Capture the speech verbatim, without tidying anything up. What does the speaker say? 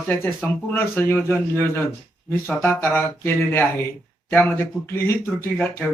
त्याचे संपूर्ण संयोजन नियोजन मी स्वतः करा केलेले आहे. त्यामध्ये कुठलीही त्रुटी ठेव.